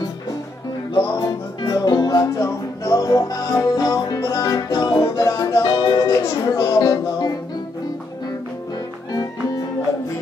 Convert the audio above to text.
Long ago, I don't know how long, but I know that you're all alone.